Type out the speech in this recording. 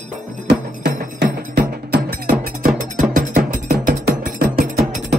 (no speech)